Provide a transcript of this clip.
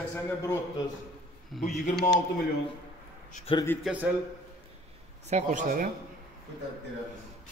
80ga 1.30. Bu 26 million. Shu kreditga sal Sal qo'shiladi. Ko'tarib beramiz.